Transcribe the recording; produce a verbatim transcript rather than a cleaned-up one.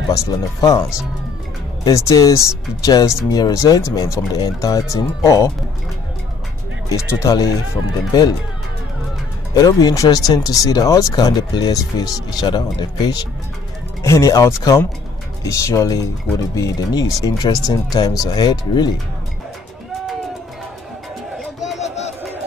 Barcelona fans. Is this just mere resentment from the entire team, or is totally from Dembele? It'll be interesting to see the outcome when the players face each other on the pitch. Any outcome is surely going to be in the news. Interesting times ahead, really.